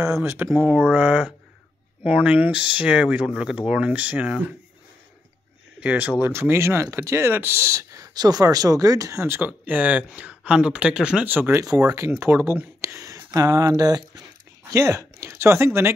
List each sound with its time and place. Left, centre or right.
0.0 s speech: right; by 4.6 s centre
5.8 s speech: centre
6.3 s speech: right
9.2 s speech: right; by 11.2 s centre
11.2 s speech: right
11.6 s speech: right
12.2 s speech: right
12.8 s a sound: right
13.3 s speech: right
14.7 s speech: right